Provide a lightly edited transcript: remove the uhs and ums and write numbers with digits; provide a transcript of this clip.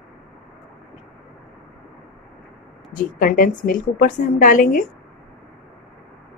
जी, condense milk ऊपर से हम डालेंगे।